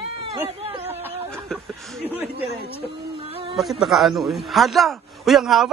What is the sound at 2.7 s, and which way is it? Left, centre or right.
Female singing, centre.